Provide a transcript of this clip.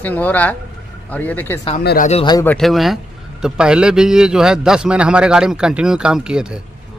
हो रहा है। और ये देखिए सामने राजेश भाई बैठे हुए हैं। तो पहले भी ये जो है 10 महीने हमारे गाड़ी में कंटिन्यू काम किए थे।